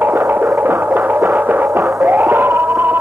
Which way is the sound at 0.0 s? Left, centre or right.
Right.